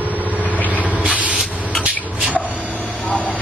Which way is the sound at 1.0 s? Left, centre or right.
Right.